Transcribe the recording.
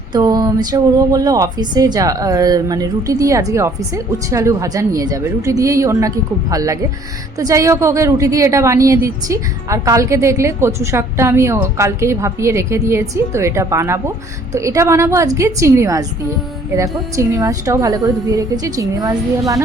তো মিস্টার বড়ুয়া বললো অফিসে যা, মানে রুটি দিয়ে আজকে অফিসে উচ্ছে আলু ভাজা নিয়ে যাবে, রুটি দিয়েই ওর নাকি খুব ভালো লাগে। তো যাই হোক, ওকে রুটি দিয়ে এটা বানিয়ে দিচ্ছি। আর কালকে দেখলে কচু শাকটা আমি কালকেই ভাপিয়ে রেখে দিয়েছি, তো এটা বানাবো। তো এটা বানাবো আজকে চিংড়ি মাছ দিয়ে। এ দেখো চিংড়ি মাছটাও ভালো করে ধুয়ে রেখেছি, চিংড়ি মাছ দিয়ে বানাবো।